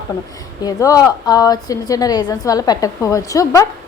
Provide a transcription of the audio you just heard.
ఏదో చిన్న చిన్న రీజన్స్ వల్ల పెట్టకపోవచ్చు, బట్.